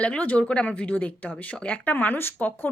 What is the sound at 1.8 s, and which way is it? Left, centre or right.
Speech, left.